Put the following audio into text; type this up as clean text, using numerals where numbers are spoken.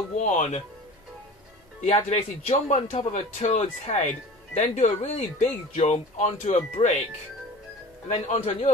1, you had to basically jump on top of a toad's head, then do a really big jump onto a brick, and then onto another